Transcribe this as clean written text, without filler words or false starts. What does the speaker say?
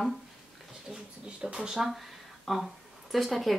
To rzucę gdzieś do kosza. O, coś takiego.